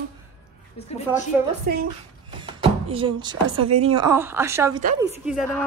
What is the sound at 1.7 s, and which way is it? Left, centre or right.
Speech, right.